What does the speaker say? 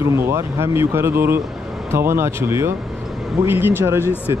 Var. Hem yukarı doğru tavanı açılıyor. Bu ilginç aracı size.